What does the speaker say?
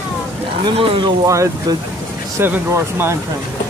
And then we're going to go ride the Seven Dwarfs Mine Train.